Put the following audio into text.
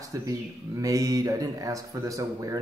To be made. I didn't ask for this awareness.